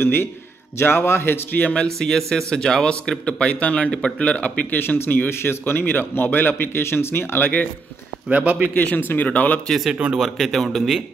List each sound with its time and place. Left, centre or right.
0.0 s a man's voice: left
2.0 s speech: centre; by 4.7 s left
4.7 s speech: left
8.3 s a man's voice: right
8.7 s speech: left
10.1 s speech: centre